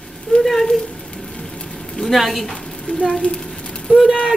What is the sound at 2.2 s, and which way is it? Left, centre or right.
Speech, centre.